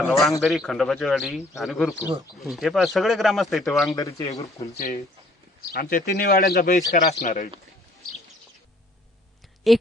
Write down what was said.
वांगदरी, खंडोबाची वाडी आणि गुरुकुल हे सगळे ग्रामस्थ इथं वांगदरीचे, गुरुकुलचे, आमच्या तिन्ही वाड्यांचा बहिष्कार असणार आहे.